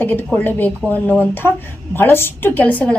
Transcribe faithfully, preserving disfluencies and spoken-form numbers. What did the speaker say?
ತೆಗೆದುಕೊಳ್ಳಬೇಕು ಅನ್ನುವಂಥ ಬಹಳಷ್ಟು ಕೆಲಸಗಳನ್ನು.